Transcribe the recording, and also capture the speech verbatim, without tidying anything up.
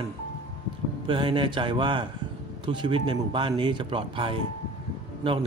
เพื่อให้แน่ใจว่าทุกชีวิตในหมู่บ้านนี้จะปลอดภัย นอก